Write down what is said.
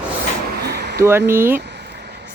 ตัวนี้